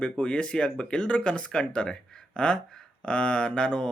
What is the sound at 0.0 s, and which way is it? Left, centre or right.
Speech, left.